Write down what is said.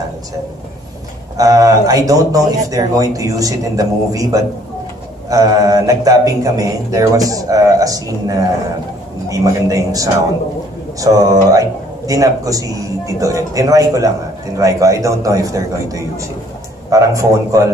Channel 7. I don't know if they're going to use it in the movie, but nagdubbing kami. There was a scene na hindi maganda yung sound. So, dinub ko si Tito Ed. Tinry ko lang ha. Tinry ko. I don't know if they're going to use it. Parang phone call.